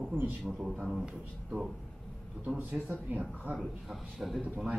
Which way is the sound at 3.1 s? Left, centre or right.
Right.